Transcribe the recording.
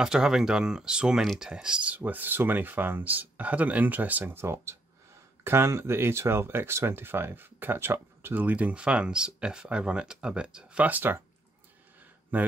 After having done so many tests with so many fans, I had an interesting thought. Can the A12 X25 catch up to the leading fans if I run it a bit faster? Now,